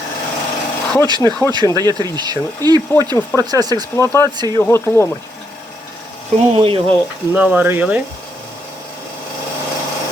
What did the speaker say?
Хоч не хоч, він дає тріщину. І потім в процесі експлуатації його тломить. Тому ми його наварили.